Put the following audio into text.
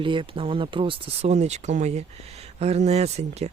Лепна, вона просто сонечко моє, гарнесеньке.